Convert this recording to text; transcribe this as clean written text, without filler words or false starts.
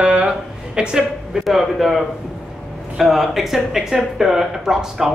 Except with the except approx count.